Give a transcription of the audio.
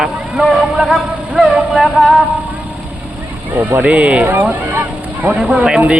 ลงแล้วครับ ลงแล้วครับ โอ้ body โอ้โห เต็มดี